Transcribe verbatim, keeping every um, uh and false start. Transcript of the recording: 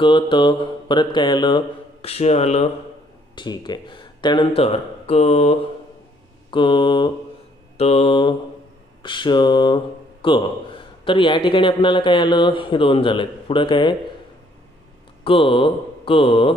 क त, परत काय आलं? क्ष आलं. ठीक आहे. त्यानंतर क क त क्ष क. तर या ठिकाणी आपल्याला काय आलं? हे दोन झाले. पुढं काय? क क.